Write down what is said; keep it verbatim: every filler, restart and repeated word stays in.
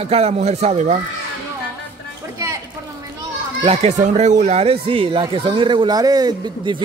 Cada mujer sabe, ¿va? No, porque por lo menos... Las que son regulares, sí. Las que son irregulares, difícil.